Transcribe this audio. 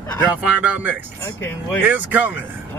Y'all find out next. I can't wait. It's coming.